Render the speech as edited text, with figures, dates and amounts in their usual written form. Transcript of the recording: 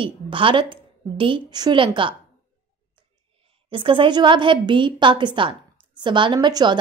Bharat, D Sri Lanka. इसका सही जवाब है बी पाकिस्तान। सवाल नंबर 14।